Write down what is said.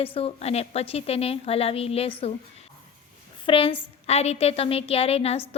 લેશું અને પછી તેને હલાવી લેશું. ફ્રેન્ડ્સ, આ રીતે તમે ક્યારેય નાસ્તો